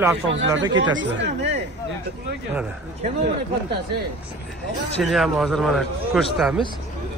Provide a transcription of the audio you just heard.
Avtobuslarda ketasizlar. Mana. Ichini ham hozir mana ko'rsatamiz.